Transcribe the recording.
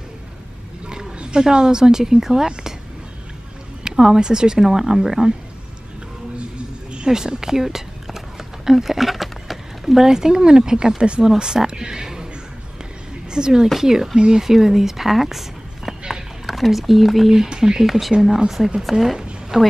Look at all those ones you can collect. Oh, my sister's going to want Umbreon. They're so cute. Okay. But I think I'm going to pick up this little set. This is really cute. Maybe a few of these packs. There's Eevee and Pikachu, and that looks like it's it. Oh wait.